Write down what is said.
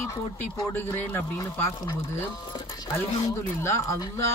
போட்டி போடுகிறேன் அப்படின்னு பார்க்கும்போது அல்ஹம்துலில்லாஹ், அல்லாஹ்.